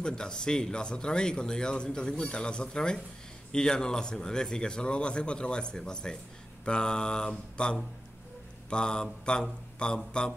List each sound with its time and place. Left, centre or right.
0.0 s speech: centre